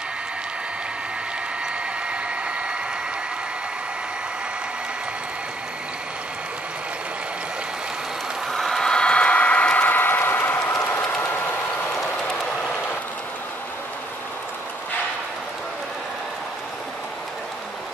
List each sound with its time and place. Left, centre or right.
2.0 s hair dryer: right
8.5 s a sound: centre; by 10.8 s left
10.9 s train: left
12.2 s train: centre